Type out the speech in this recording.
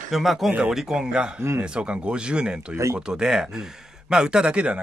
でもまあ今回オリコンが、創刊50年ということで、まあ歌だけではな